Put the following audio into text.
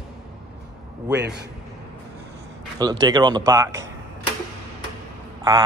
With a little digger on the back.